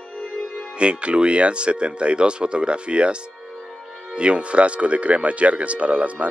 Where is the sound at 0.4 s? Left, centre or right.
Left.